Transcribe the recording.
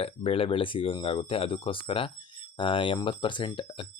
ಬೇಳೆ ಬೇಳೆ ಸಿಗಂಗಾಗುತ್ತೆ. ಅದಕ್ಕೋಸ್ಕರ 80% ಅಕ್ಕಿ.